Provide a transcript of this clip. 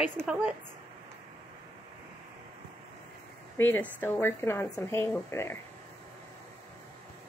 Rice and pellets. Vita's still working on some hay over there.